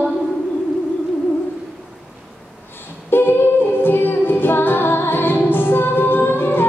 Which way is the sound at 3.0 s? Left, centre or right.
Left.